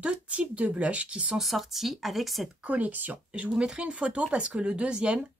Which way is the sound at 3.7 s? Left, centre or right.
Centre.